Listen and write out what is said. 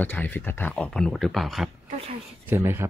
จ้าชายสิทธัตถะออกผนวชหรือเปล่าครับ เจ้าชาย ใช่ไหมครับ